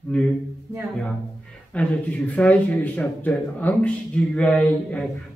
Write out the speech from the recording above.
Nu, ja. En het is in feite is dat de angst die wij.